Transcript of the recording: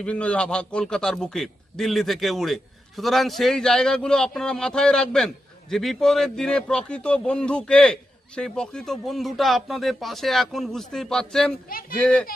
বিভিন্ন কলকাতার বুকে, দিল্লি থেকে উড়ে। সুতরাং সেই জায়গাগুলো আপনারা মাথায় রাখবেন যে বিপদের দিনে প্রকৃত বন্ধুকে, সেই প্রকৃত বন্ধুটা আপনাদের পাশে এখন বুঝতেই পাচ্ছেন যে।